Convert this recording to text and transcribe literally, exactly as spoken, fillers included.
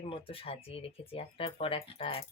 মতো সাজিয়ে রেখেছি, একটার পর একটা।